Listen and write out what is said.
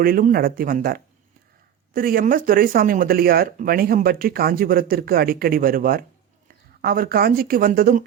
தொழிலும் நடத்தி வந்தார். திரு MS Duraisamy Mudaliar வணிகம் பற்றி காஞ்சிபுரத்திற்கு அடிக்கடி வருவார். அவர் காஞ்சிக்கு வந்ததும்